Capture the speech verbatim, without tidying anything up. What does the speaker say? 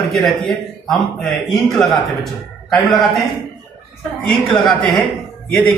के रहती है। हम इंक लगाते हैं बच्चों, काय में लगाते हैं? इंक लगाते हैं। ये देखिए।